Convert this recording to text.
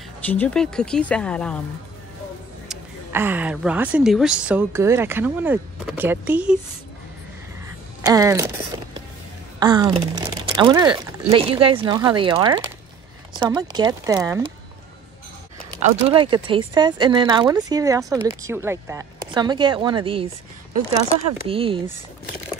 Gingerbread cookies at Ross, and they were so good. I kind of want to get these, and I want to let you guys know how they are. So I'm going to get them. I'll do like a taste test, and then I want to see if they also look cute like that. So I'm going to get one of these. Look, they also have these.